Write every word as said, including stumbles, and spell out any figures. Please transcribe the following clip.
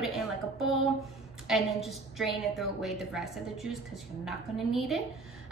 Put it in like a bowl and then just drain and throw away the rest of the juice because you're not gonna need it.